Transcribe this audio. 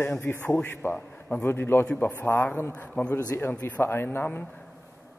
Irgendwie furchtbar. Man würde die Leute überfahren, man würde sie irgendwie vereinnahmen.